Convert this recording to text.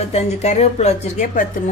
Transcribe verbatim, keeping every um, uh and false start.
இருபத்தஞ்சு கருவேப்பிலை வச்சுருக்கேன். பத்து.